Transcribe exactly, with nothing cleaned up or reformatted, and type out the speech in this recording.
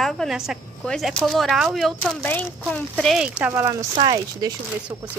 Nessa coisa, é coloral, e eu também comprei, que tava lá no site, deixa eu ver se eu consigo.